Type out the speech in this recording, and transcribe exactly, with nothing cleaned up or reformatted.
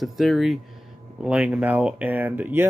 The theory, laying them out, and yeah.